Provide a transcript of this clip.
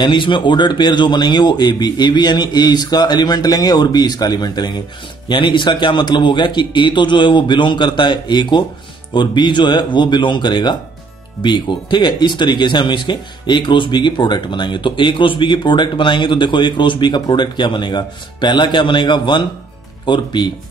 यानी इसमें ordered pair जो बनेंगे वो A B, A B यानी ए इसका एलिमेंट लेंगे और बी इसका एलिमेंट लेंगे। यानी इसका क्या मतलब हो गया कि ए तो जो है वो बिलोंग करता है ए को और बी जो है वो बिलोंग करेगा बी को, ठीक है। इस तरीके से हम इसके ए क्रॉस बी की प्रोडक्ट बनाएंगे। तो ए क्रॉस बी की प्रोडक्ट बनाएंगे तो देखो ए क्रॉस बी का प्रोडक्ट क्या बनेगा, पहला क्या बनेगा 1 और पी।